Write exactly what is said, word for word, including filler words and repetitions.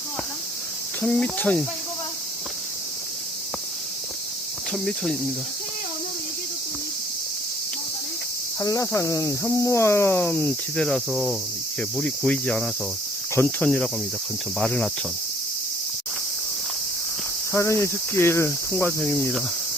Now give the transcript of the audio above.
천미천, 천미천입니다. 한라산은 현무암 지대라서 이렇게 물이 고이지 않아서 건천이라고 합니다. 건천, 마른 하천. 사려니 숲길 통과 중입니다.